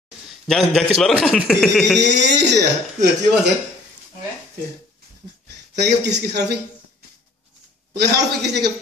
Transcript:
Jangan kiss bareng kan? Iya. Tuh, ciuman saya. Oke. Saya kiss kiss Harvey. Bukan Harvey kiss Jacob.